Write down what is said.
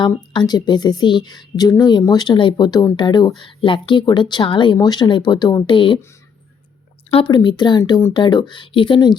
అని చెప్పేసేసి జున్ను ఎమోషనల్ అయిపోతూ ఉంటాడు. లక్కీ కూడా చాలా ఎమోషనల్ అయిపోతూ ఉంటే అప్పుడు మిత్ర అంటూ ఉంటాడు, ఇక నుంచి.